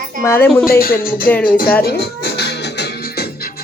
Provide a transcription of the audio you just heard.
మాదే ముందైపోయింది ముగ్గేయడం ఈసారి.